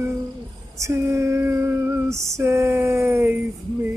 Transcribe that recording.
To save me.